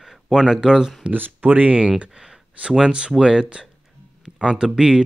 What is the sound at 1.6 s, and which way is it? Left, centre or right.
Speech, right.